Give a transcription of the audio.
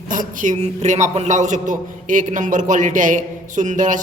ही frame आपण लावू शकतो. एक नंबर क्वालिटी आहे, सुंदर अशी.